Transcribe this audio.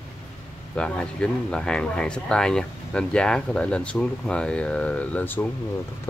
Là 2,9 triệu là hàng xách tay nha, nên giá có thể lên xuống lúc hồi lên xuống thất.